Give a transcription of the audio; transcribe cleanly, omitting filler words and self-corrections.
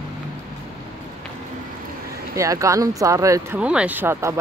Իրականում ծառերը թվում են շատ,